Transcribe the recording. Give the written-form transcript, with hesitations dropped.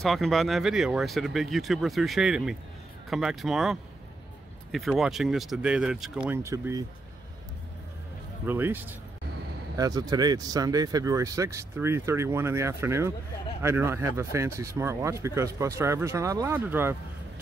Talking about in that video where I said a big YouTuber threw shade at me. Come back tomorrow. If you're watching this the day that it's going to be released. As of today, it's Sunday, February 6th, 3:31 in the afternoon. I do not have a fancy smartwatch because bus drivers are not allowed to drive.